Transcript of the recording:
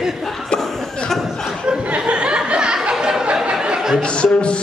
It's so